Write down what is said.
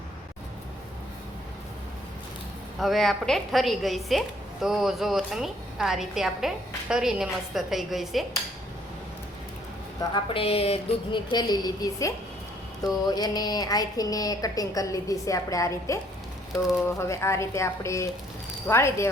હવે આપણે ઠરી ગઈ છે. તો જુઓ તમે, આ રીતે આપણે ઠરીને મસ્ત થઈ ગઈ છે. તો આપણે દૂધની થેલી લીધી છે, તો એને અહીંથીને કટિંગ કરી લીધી છે આપણે આ રીતે. તો હવે આ રીતે આપણે વાળી દેવા.